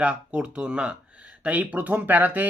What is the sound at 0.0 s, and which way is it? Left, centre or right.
Speech, right.